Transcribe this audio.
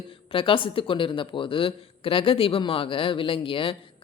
பிரகாசித்து கொண்டிருந்த போது கிரக தீபமாக விளங்கிய.